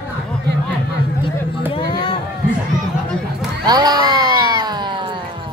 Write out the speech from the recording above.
Iya. Alah.